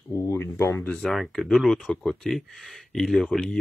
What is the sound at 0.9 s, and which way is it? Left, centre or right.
Speech, centre.